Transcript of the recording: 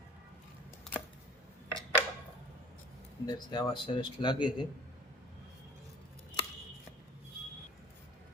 અંદરથી આવા સરસ લાગે છે.